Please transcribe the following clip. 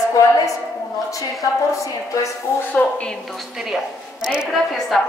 Cuales un 80% es uso industrial. Negra que está